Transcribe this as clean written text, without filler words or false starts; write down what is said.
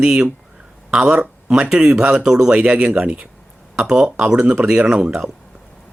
ചെയ്യും? അവർ മറ്റൊരു വിഭാഗത്തോട് വൈരാഗ്യം കാണിക്കും. അപ്പോൾ അവിടുന്ന് പ്രതികരണം ഉണ്ടാവും.